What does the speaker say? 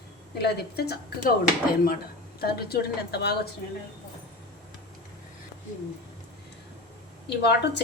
ఇలా తిప్పితే చక్కగా ఉడుకుతాయి అన్నమాట. దాంట్లో చూడండి ఎంత బాగా వచ్చినాయి. ఈ వాటర్.